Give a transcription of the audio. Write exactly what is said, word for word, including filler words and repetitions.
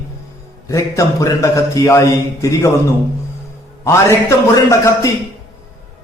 രക്തം പുരണ്ട കത്തിയായി തിരികെ വന്നു. ആ രക്തം പുരണ്ട കത്തി.